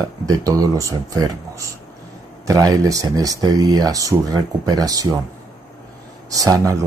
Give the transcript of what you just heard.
De todos los enfermos. Tráeles en este día su recuperación. Sánalos.